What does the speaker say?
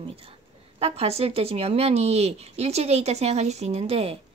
딱 봤을 때 지금 옆면이 일치되어 있다 생각하실 수 있는데.